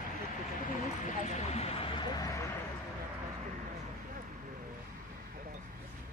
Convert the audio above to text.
Hätte gedacht, dass ich Bitte die nächsten 3 so die ganze Stunden. Zeit beschäftigt und dass ich so nach 3 Stunden einfach schlafen würde. Aber.